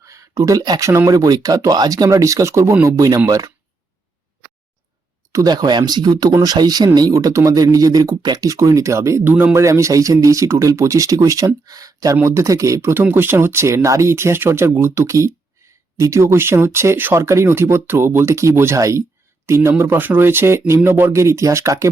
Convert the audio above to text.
Total 100 নম্বরের পরীক্ষা। তো আজকে আমরা ডিসকাস করব 90 নম্বর। তো দেখো, এমসিকিউর তো কোনো সাজেশন নেই, ওটা তোমাদের নিজেদের খুব প্র্যাকটিস করে নিতে হবে। 2 নম্বরে আমি সাজেশন দিয়েছি টোটাল 25টি কোয়েশ্চেন, যার মধ্যে থেকে প্রথম কোয়েশ্চেন হচ্ছে নারী ইতিহাস চর্চার গুরুত্ব কী? দ্বিতীয় কোয়েশ্চেন হচ্ছে সরকারি নথিপত্র বলতে কি বোঝায়? 3 নম্বর প্রশ্ন রয়েছে নিম্নবর্গের ইতিহাস কাকে